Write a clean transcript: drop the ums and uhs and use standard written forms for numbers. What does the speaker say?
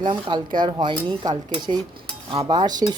কালকে আর হয়নি, কালকে সেই আবার সেই।